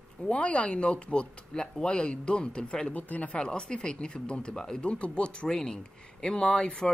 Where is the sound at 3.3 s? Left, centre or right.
Left.